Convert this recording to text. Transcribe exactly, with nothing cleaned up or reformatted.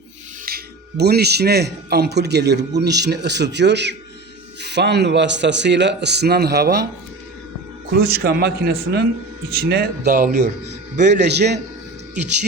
Bunun içine ampul geliyor. Bunun içine ısıtıyor. Fan vasıtasıyla ısınan hava kuluçka makinesinin içine dağılıyor. Böylece içi.